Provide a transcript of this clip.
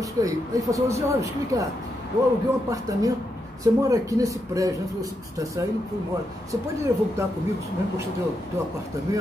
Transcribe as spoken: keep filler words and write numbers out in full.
Aí. Aí falou assim, Ozioski, vem cá, eu aluguei um apartamento, você mora aqui nesse prédio, né? Você está saindo, foi embora. Você pode voltar comigo, se mesmo mostrar teu, teu apartamento?